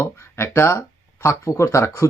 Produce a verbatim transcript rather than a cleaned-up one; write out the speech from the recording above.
একটা ফাঁকফুকর তারা খুঁজে।